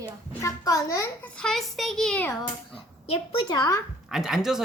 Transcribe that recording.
사건은 살색이에요. 예쁘죠? 앉아서.